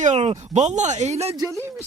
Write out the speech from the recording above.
Vallahi eğlenceliymiş.